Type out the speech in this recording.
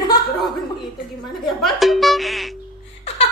Ground itu gimana ya, Bang?